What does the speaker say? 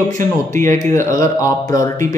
Option होती है कि अगर आप प्रायोरिटी पे।